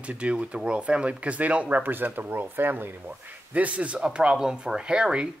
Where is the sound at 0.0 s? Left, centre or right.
Centre.